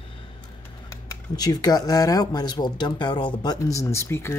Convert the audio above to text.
Once you've got that out, might as well dump out all the buttons and the speakers.